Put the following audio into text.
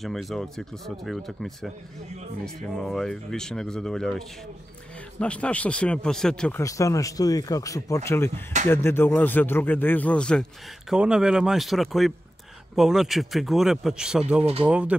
Iz ovog ciklusa od tri utakmice, mislim, više nego zadovoljavajući. Znaš šta što si me podsjetio kad staneš tu i kako su počeli jedni da ulaze, druge da izlaze, kao ona velemajstora koji povlači figure, pa ću sad ovog ovde,